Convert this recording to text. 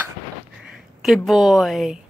Good boy.